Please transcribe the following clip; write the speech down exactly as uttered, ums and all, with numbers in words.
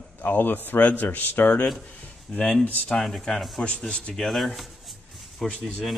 All the threads are started. Then it's time to kind of push this together, push these in.